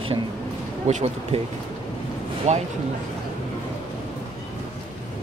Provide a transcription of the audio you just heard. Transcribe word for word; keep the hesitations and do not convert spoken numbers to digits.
Which one to pick? Wine cheese.